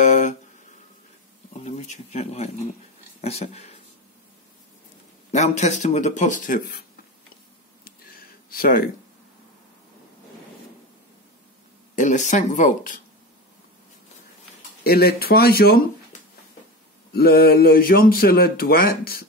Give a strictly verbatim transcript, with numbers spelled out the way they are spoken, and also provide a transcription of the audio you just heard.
Oh, let me check that light. That's it. Now I'm testing with the positive. So, il est cinq volts. Et les trois jambes, le, le jambe sur la droite.